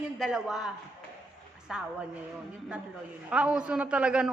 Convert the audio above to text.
Yung dalawa, asawa niya yun. Yung tatlo yun. Ah, uso na talaga.